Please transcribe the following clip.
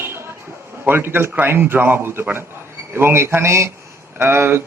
Political crime drama বলতে পারেন। এবং এখানে